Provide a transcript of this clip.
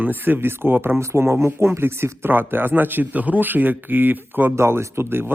Несе в військово-промисловому комплексі втрати, а значить, гроші, які вкладались туди,